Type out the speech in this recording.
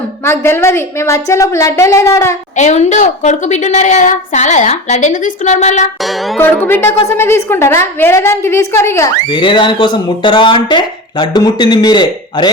మాకు తెలియదు, మేము వచ్చేలోపు లడ్డే లేదాడా. ఏ ఉండు, కొడుకు బిడ్డున్నారు కదా, సాలదా? లడ్డు ఎందుకు తీసుకున్నారు మళ్ళా? కొడుకు బిడ్డ కోసమే తీసుకుంటారా, వేరే దానికి తీసుకోరు ఇక. వేరే దానికోసం ముట్టరా అంటే లడ్డు ముట్టింది మీరే. అరే.